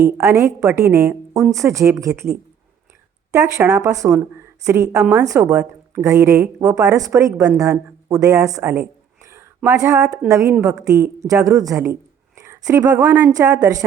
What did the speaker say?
अनेक पटीने उंच झेप घेतली. त्या क्षणापासून श्री अम्मांसोबत गहिरे व पारस्परिक बंधन उदयास आले. माझ्या आत नवीन भक्ती जागृत झाली. श्री भगवानांच्या दर्शन.